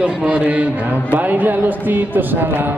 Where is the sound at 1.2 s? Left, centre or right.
Right.